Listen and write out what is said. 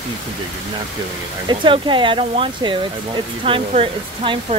You can do. You're not doing it. It's okay. I don't want to. It's time for.